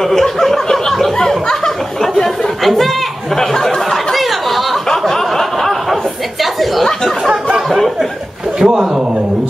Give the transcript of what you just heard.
熱い熱いわもう。めっちゃ熱いわ。今日はう